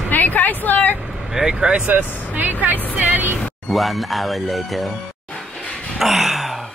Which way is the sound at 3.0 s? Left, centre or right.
Right.